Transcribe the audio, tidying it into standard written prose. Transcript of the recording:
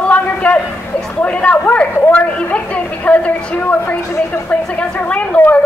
Longer get exploited at work or evicted because they're too afraid to make complaints against their landlord.